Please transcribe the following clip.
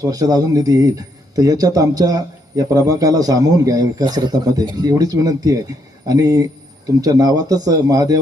वर्षात अजून निधी येईल, तर याच्यात आमच्या या प्रभागाला सामावून घ्या या विकास रथामध्ये, एवढीच विनंती आहे. आणि तुमच्या नावातच महादेव.